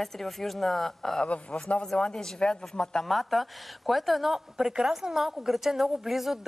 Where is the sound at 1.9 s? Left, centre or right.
Left.